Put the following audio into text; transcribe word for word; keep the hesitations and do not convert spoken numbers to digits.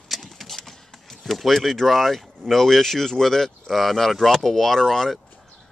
Completely dry, no issues with it, uh, not a drop of water on it.